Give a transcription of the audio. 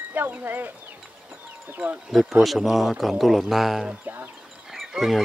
Li puag saum no kom ntuj los nag, tej nyuag.